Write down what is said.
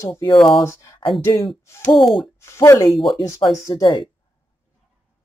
Off your ass and do fully what you're supposed to do.